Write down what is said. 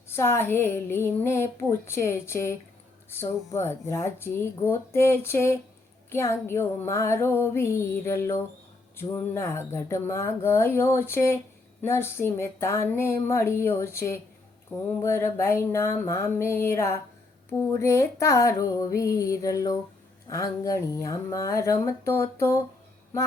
સાહેલીને પૂછે છે. સૌભદ્રાજી ગોતે છે, ક્યાં ગયો મારો વીરલો? જૂનાગઢમાં ગયો છે, નરસિંહ મહેતાને મળ્યો છે. કુંવરબાઈના મામેરા પૂરે તારો વીરલો. આંગણિયામાં રમતો તો.